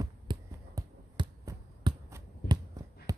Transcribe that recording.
(no speech)